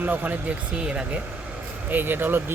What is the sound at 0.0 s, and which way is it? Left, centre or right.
A woman's voice, right.